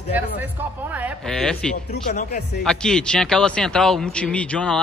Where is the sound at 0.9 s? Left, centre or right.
Centre.